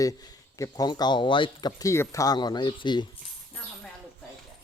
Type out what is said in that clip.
เก็บของเก่าไว้กับที่กับทางก่อนนะ FC น่าทำไมอารมณ์ใจแก